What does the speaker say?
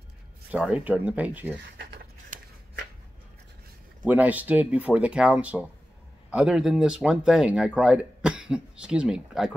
Sorry, turn the page here. When I stood before the council. Other than this one thing, I cried, excuse me, I